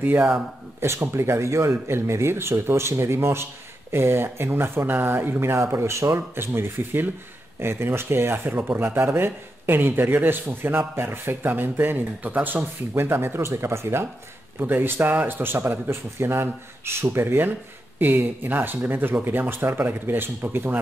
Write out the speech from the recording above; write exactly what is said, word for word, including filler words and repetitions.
Día es complicadillo el, el medir, sobre todo si medimos eh, en una zona iluminada por el sol, es muy difícil. Eh, tenemos que hacerlo por la tarde. En interiores funciona perfectamente, en total son cincuenta metros de capacidad. Desde el punto de vista, estos aparatitos funcionan súper bien y, y nada, simplemente os lo quería mostrar para que tuvierais un poquito una